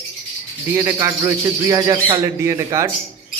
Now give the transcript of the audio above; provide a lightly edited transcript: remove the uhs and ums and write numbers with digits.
DNA card রয়েছে, 2000 সালের DNA card.